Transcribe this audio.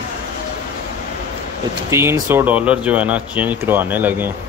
ये $300 जो है ना चेंज करवाने लगे हैं।